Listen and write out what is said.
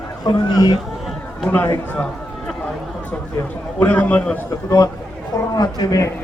허는이 문화행사 이 콘서트에 정말 오래간만에 왔습니다. 그동안 코로나 때문에.